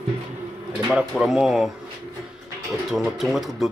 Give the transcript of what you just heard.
Arimo arakuramo utuntu tumwe.